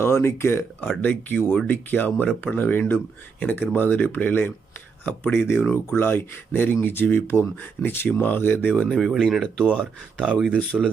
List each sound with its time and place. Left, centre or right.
0.0 s speech: centre